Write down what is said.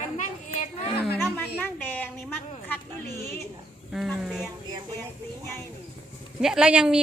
นั่งเอก เรามักนั่งแดงนี่มักคักอีหลี มักแดงแดงสีใหญ่นี่ เนี่ยเรายังมี